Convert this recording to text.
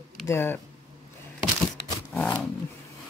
The